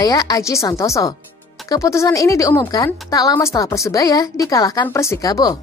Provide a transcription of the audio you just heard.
Aji Santoso. Keputusan ini diumumkan tak lama setelah Persebaya dikalahkan Persikabo.